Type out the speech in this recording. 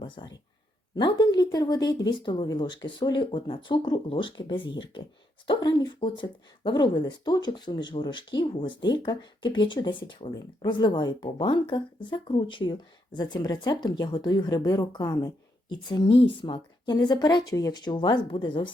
Базарі. На 1 літр води 2 столові ложки солі, 1 цукру, ложки без гірки, 100 грамів оцет, лавровий листочок, суміш горошків, гвоздика, кип'ячу 10 хвилин. Розливаю по банках, закручую. За цим рецептом я готую гриби роками. І це мій смак. Я не заперечую, якщо у вас буде зовсім.